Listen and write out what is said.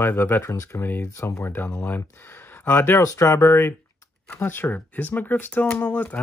By the Veterans Committee somewhere down the line. Darryl Strawberry. I'm not sure. Is McGriff still on the list? I